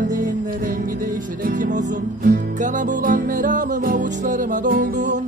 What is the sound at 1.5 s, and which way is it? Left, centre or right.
Music, right.